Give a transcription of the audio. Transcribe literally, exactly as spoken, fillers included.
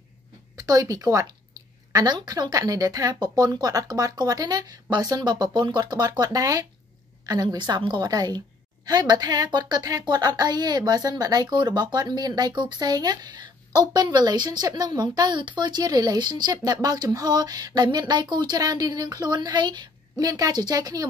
ផ្ទុយពីគាត់អាហ្នឹងក្នុងករណីដែលថាប្រពន្ធគាត់អត់ក្បត់គាត់ទេណាបើសិនបើប្រពន្ធគាត់ក្បត់គាត់ដែរអាហ្នឹងវាសមគាត់ហើយហើយបើថាគាត់គិតថាគាត់អត់អីទេបើសិនបើដៃគូរបស់គាត់មានដៃគូផ្សេងណា open relationship នឹងហ្មងទៅធ្វើជា relationship ដែលបើកចំហដែលមានដៃគូច្រើនរៀងៗខ្លួនហើយមានការជជែកគ្នា។